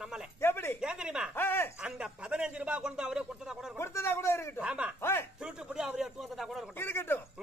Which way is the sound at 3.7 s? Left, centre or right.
Left.